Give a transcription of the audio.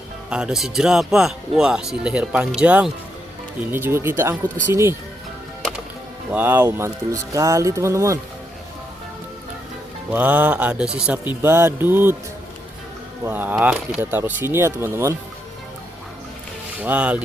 Ada si jerapah. Wah, si leher panjang. Ini juga kita angkut ke sini. Wow, mantul sekali teman-teman. Wah, ada si sapi badut. Wah, kita taruh sini ya teman-teman. Wah,